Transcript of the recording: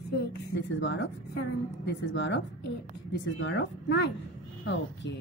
6. This is bar of 7. This is bar of 8. This is bar of 9. Okay.